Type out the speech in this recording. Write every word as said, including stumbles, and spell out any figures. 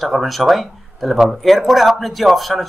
করবেন সবাই, তাহলে ভালো। এরপরে আপনি যে অপশানে